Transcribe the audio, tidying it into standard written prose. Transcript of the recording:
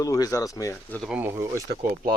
Луги зараз ми за допомогою ось такого.